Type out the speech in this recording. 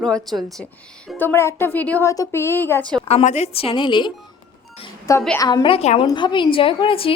চলছে। তোমরা একটা ভিডিও হয়তো পেয়েই গেছো আমাদের চ্যানেলে। তবে আমরা কেমনভাবে এনজয় করেছি।